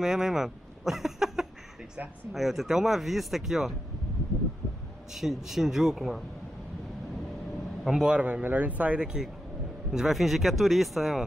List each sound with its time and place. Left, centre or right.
0.0 s a sound: centre
2.3 s speech: centre
5.1 s speech: centre
7.8 s speech: centre